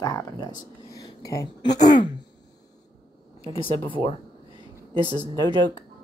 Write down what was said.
To happen, guys. Okay. Like I said before, this is no joke.